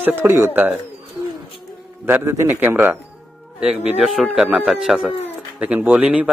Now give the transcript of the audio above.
ऐसे थोड़ी होता है। धर देती ना कैमरा, एक वीडियो शूट करना था अच्छा सा, लेकिन बोल ही नहीं।